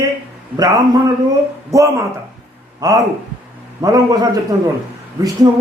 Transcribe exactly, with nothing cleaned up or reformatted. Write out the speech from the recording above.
బ్రాహ్మణుడు, గోమాత, ఆరు. మళ్ళీ ఇంకోసారి చెప్తాను చూడండి. విష్ణువు.